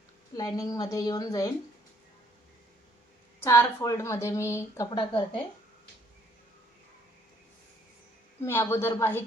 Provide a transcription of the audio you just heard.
लायनिंगमध्ये येऊन जाईल. 4 फोल्डमध्ये मी कपडा करते. मी अगोदर बाही.